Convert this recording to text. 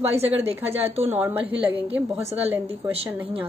Wise अगर देखा जाए तो नॉर्मल ही लगेंगे, बहुत ज़्यादा लेंदी क्वेश्चन नहीं आता।